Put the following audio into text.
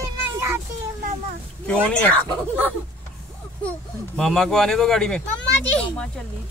नहीं आती है मामा। क्यों नहीं आती? मामा को आने दो गाड़ी में। मम्मा जी। मामा चली।